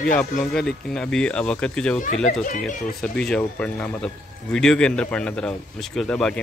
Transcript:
आप लोगों का, लेकिन अभी वक्त की जब किल्लत होती है तो सभी जो पढ़ना मतलब वीडियो के अंदर पढ़ना ज़रा मुश्किल होता है। बाकी।